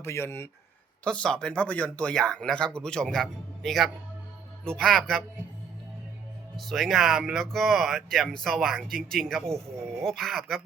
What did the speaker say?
พยนตร์ ทดสอบเป็นภาพยนตร์ตัวอย่างนะครับ คุณผู้ชมครับนี่ครับ ดูภาพครับ สวยงามแล้วก็แจ่มสว่างจริง ๆ ครับ โอ้โห ภาพครับ